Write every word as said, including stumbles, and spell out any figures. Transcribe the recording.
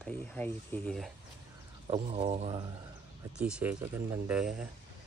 Thấy hay thì ủng hộ và chia sẻ cho kênh mình để.